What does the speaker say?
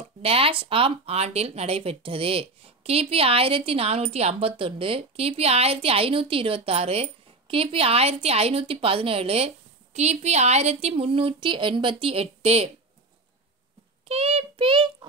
Dash ஆம் ஆண்டில் நடைபெற்றது. கிபி 1451, கிபி 1526, கிபி 1517, கிபி 1388. கிபி.